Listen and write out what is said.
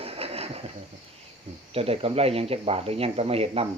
เจ้าได้กำไรหยังจักบาทหรือยังแต่มาเฮ็ดนำ